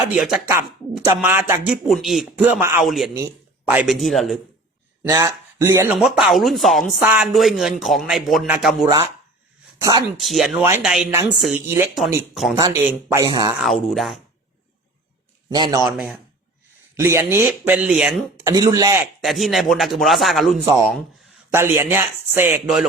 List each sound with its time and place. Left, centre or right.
0.1 s speech: centre
5.0 s speech: centre
10.2 s speech: centre
13.1 s speech: centre
13.6 s speech: centre
15.4 s a man's voice: centre
15.9 s speech: centre
18.4 s speech: centre
19.2 s speech: centre
21.5 s speech: centre